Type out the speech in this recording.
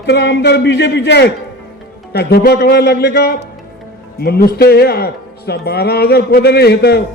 17 आमदार बीजेपीचे आहेत. काय झोपा काढायला लागले का? मग नुसते हे 12,000 पद नाही, हे तर.